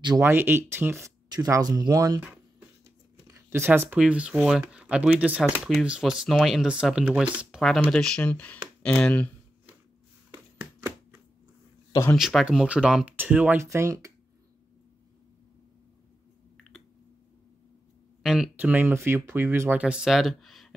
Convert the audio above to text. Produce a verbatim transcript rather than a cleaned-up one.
July eighteenth, two thousand one. This has previews for, I believe this has previews for Snow White and the Seven Dwarfs Platinum Edition and The Hunchback of Notre Dame two, I think. And to name a few previews, like I said.